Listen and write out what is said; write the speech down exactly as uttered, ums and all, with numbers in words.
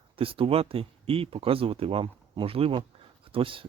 Тестувати і показувати вам. Можливо, хтось.